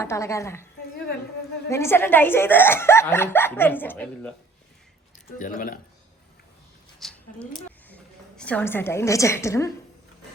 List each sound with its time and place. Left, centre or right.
0.0 s speech: centre
1.7 s speech: centre
5.1 s speech: left
7.0 s a sound: centre
8.4 s speech: centre